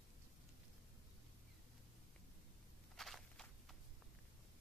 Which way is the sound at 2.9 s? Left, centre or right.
Centre.